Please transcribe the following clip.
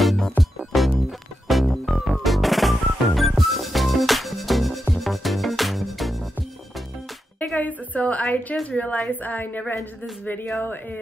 Hey guys, so I just realized I never ended this video.